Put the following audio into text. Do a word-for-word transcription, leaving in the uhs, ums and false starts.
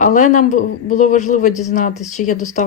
Але нам було важливо дізнатися, чи є доставка.